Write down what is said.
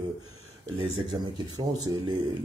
Les examens qu'ils font, c'est les.